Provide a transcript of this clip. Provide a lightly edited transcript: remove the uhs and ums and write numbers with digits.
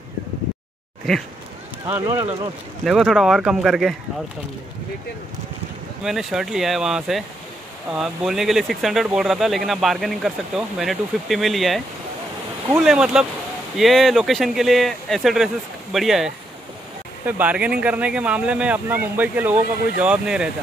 हाँ, ನೋಡೋಣ ನೋಡಿ। देखो थोड़ा और कम करके। और कम नहीं। मैंने शर्ट लिया है वहाँ से, बोलने के लिए 600 बोल रहा था, लेकिन आप बार्गेनिंग कर सकते हो। मैंने 250 में लिया है। कूल है, मतलब ये लोकेशन के लिए ऐसे ड्रेसेस बढ़िया है। तो बार्गेनिंग करने के मामले में अपना मुंबई के लोगों का कोई जवाब नहीं रहता।